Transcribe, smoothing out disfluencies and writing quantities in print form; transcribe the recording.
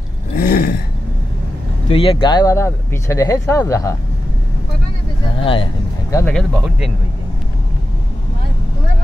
तो ये गाय वाला पिछले है साल रहा। पता नहीं। हाँ, लगे तो बहुत दिन हो गए।